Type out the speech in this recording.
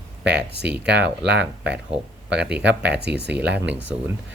849 ล่าง 86 ปกติครับ 844 ล่าง 10